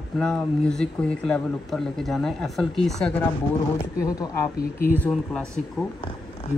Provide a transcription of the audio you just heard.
अपना म्यूज़िक को एक लेवल ऊपर लेके जाना है। FL keys से अगर आप बोर हो चुके हो तो आप ये की जोन क्लासिक को।